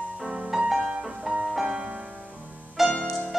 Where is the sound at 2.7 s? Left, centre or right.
Centre.